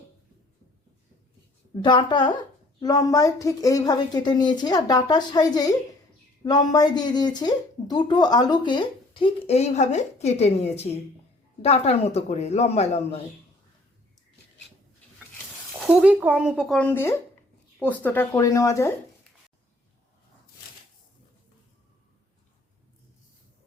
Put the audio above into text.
ডাঁটা লম্বায় ঠিক এইভাবে কেটে নিয়েছি, আর ডাঁটার সাইজেই লম্বায় দিয়ে দিয়েছি। দুটো আলুকে ঠিক এইভাবে কেটে নিয়েছি ডাঁটার মতো করে লম্বায় লম্বায়। খুবই কম উপকরণ দিয়ে পোস্তটা করে নেওয়া যায়।